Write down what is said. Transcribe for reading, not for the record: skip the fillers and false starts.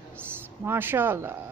Mashallah.